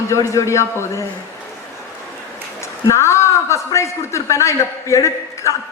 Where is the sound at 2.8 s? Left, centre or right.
Left.